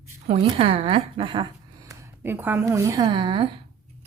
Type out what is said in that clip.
โหยหานะคะ เป็นความโหยหา